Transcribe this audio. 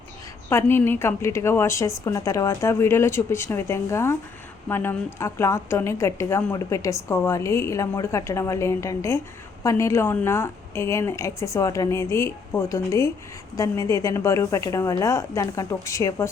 పన్నీర్ని కంప్లీట్గా వాష్ చేసుకున్న తర్వాత వీడియోలో చూపించిన విధంగా మనం ఆ క్లాత్తోని గట్టిగా ముడి పెట్టేసుకోవాలి. ఇలా ముడి కట్టడం వల్ల ఏంటంటే పన్నీర్లో ఉన్న again excess water అనేది పోతుంది. దాని మీద ఏదైనా బరువు పెట్టడం వల్ల దానికంటూ ఒక షేప్.